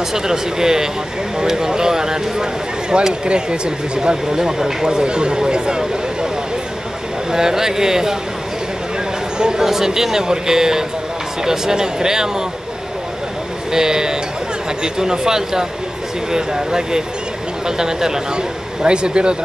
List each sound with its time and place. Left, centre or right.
0.1 s speech: centre
4.8 s speech: right
7.2 s speech: centre
9.6 s speech: centre
13.7 s speech: right
18.8 s speech: right